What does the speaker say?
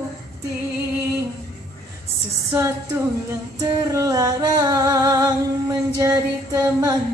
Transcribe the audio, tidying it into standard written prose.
Bukti sesuatu yang terlarang menjadi teman.